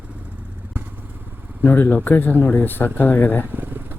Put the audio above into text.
ನೋಡಿ, ಲೊಕೇಶನ್ ನೋಡಿ, ಸಕ್ಕತ್ತಾಗಿದೆ.